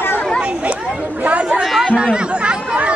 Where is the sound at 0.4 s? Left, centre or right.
Right.